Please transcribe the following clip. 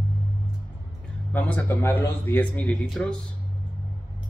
Vamos a tomar los 10 mililitros.